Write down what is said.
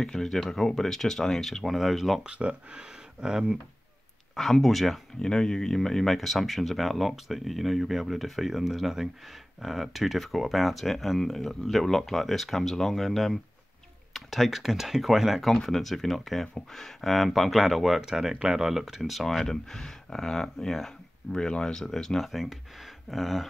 Particularly difficult, but it's just, I think it's just one of those locks that humbles you. You know, you make assumptions about locks that you know you'll be able to defeat them. There's nothing too difficult about it, and a little lock like this comes along and can take away that confidence if you're not careful. But I'm glad I worked at it, glad I looked inside and yeah, realised that there's nothing.